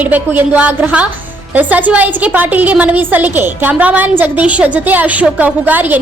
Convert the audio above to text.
ನೀಡಬೇಕು ಎಂದು ಆಗ್ರಹ. ಸಚಿವ ಎಚ್ಕೆ ಪಾಟೀಲ್ಗೆ ಮನವಿ ಸಲ್ಲಿಕೆ. ಕ್ಯಾಮರಾಮ್ಯಾನ್ ಜಗದೀಶ್ ಜೊತೆ ಅಶೋಕ ಹೂಗಾರ್.